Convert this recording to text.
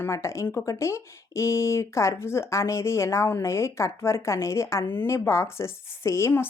అనమాట. ఇంకొకటి ఈ కర్వ్స్ అనేది ఎలా ఉన్నాయో ఈ కట్ వర్క్ అనేది అన్ని బాక్సెస్ సేమ్.